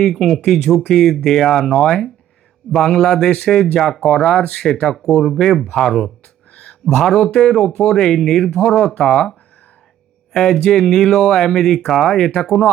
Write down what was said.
উঁকি ঝুঁকি দেয়া নয়, বাংলাদেশে যা করার সেটা করবে ভারত। ভারতের ওপর এই নির্ভরতা যে নিল আমেরিকা, এটা কোনো